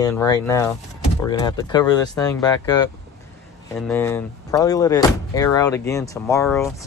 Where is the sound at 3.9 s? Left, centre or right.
Centre.